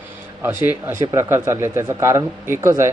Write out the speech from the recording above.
असे असे प्रकार चालले आहेत. त्याचं कारण एकच आहे.